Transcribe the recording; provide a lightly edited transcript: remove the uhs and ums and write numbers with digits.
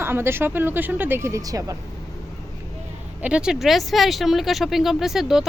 আমাদের শপের লোকেশনটা দেখিয়ে দিচ্ছি আবার। এটা হচ্ছে dress fair, eastern Mallika shopping কমপ্লেক্সের দোতলা।